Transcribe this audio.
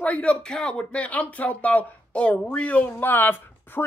Straight up coward, man. I'm talking about a real life